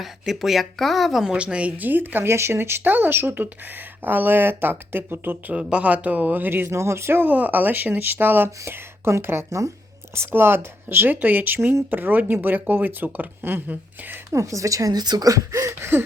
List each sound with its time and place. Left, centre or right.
0.0 s speech: centre
1.2 s a man's voice: centre
1.8 s speech: right
2.2 s speech: right
5.5 s a man's voice: right
6.5 s speech: right
7.2 s speech: right
10.3 s speech: right
14.3 s a woman's voice: right